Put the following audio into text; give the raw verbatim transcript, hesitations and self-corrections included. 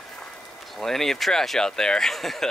Plenty of trash out there.